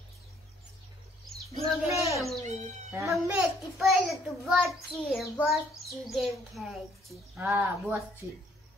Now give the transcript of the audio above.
Mummy, ती पहिले तू बॉसची game खेळायची. हा, बॉसची.